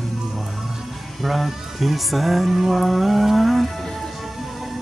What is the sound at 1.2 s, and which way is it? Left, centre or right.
Music, centre.